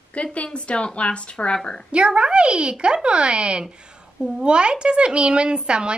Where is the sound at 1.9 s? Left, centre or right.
Centre.